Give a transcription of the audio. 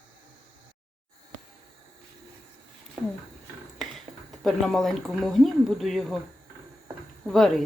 Тепер на маленькому огні буду його варити.